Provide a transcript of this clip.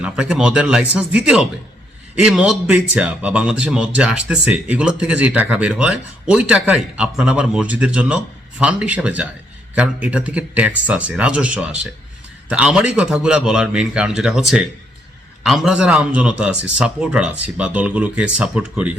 আপনাকে মদের লাইসেন্স দিতে হবে। এই মদ বেচা বা বাংলাদেশে মদ যে আসতেছে, এগুলোর থেকে যে টাকা বের হয় ওই টাকাই আপনার আবার মসজিদের জন্য ফান্ড হিসেবে যায়, কারণ এটা থেকে ট্যাক্স আসে, রাজস্ব আসে। তা আমার এই কথাগুলা বলার মেইন কারণ যেটা হচ্ছে, আমরা যারা আমজনতা আছি, সাপোর্টার আছি বা দলগুলোকে সাপোর্ট করি।